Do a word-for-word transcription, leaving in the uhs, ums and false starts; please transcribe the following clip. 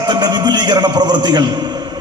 വിപുലീകരണ പ്രവൃത്തികൾ.